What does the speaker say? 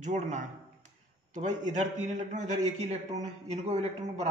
जोड़ना है। तो भाई इधर 3 इलेक्ट्रॉन, इधर एक ही इलेक्ट्रॉन है, इनको इलेक्ट्रॉन।